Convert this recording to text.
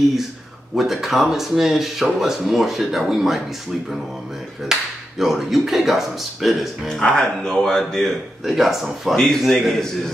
With the comments, man, show us more shit that we might be sleeping on, man. Cause, yo, the UK got some spitters, man. I had no idea. They got some fucking These niggas is